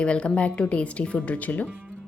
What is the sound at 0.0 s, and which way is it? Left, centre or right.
A woman's voice, left.